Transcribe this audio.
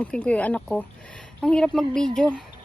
Ko yung anak ko. Ang hirap mag-video.